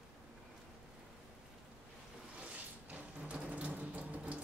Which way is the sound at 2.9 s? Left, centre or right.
Right.